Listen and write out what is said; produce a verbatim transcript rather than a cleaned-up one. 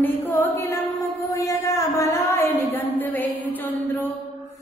Kokilamma కూయగా బలాయని గంతు వేయుచుంద్రు.